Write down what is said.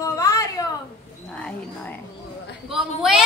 Ovario. Ay, no es. Con huevo.